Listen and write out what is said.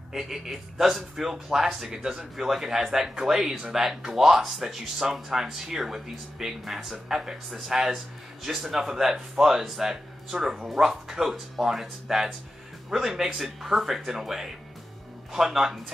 It doesn't feel plastic. It doesn't feel like it has that glaze or that gloss that you sometimes hear with these big, massive epics. This has just enough of that fuzz, that sort of rough coat on it that really makes it perfect in a way. Pun not intended.